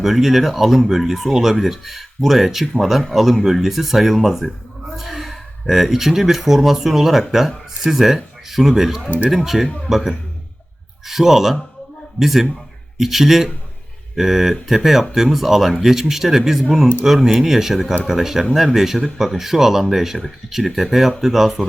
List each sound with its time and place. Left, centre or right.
0.0 s speech: centre
9.0 s speech: right
9.3 s speech: centre